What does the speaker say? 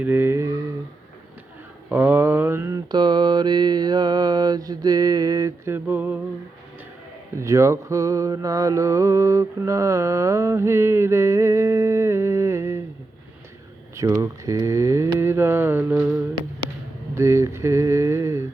রে। অন্তরে আজ দেখব যখন আলোক নাহি রে, চোখের আলোয় দেখে।